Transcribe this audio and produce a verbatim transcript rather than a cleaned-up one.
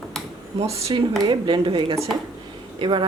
মসৃণ হয়ে ব্লেন্ড হয়ে গেছে। এবার।